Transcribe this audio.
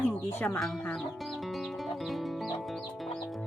Hindi siya maanghang.